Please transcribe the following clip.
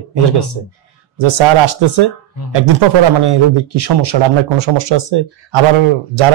নিজের কাছে, যে স্যার আসতেছে একদিন পর পর, মানে রোগীর কি সমস্যা, আপনার কোনো সমস্যা আছে, আবার যারা।